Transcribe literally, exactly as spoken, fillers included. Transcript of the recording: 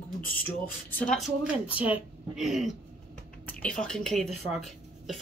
Good stuff. So that's why we went to, if I can clear the frog. The